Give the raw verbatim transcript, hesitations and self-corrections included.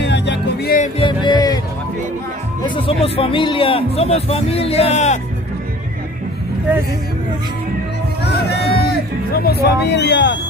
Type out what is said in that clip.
Yaco, bien, bien, bien. Eso somos familia, somos familia. Somos familia.